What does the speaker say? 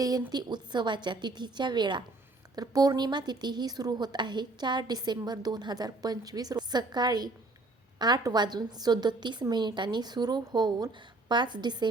जयंती उत्सवाच्या तिथीच्या वेळा, तर पौर्णिमा तिथी ही सुरू होत आहे 4 डिसेंबर 2025 सकाळी 8 वाजून 37 मिनिटांनी सुरू होऊन 5 डिसेंबर.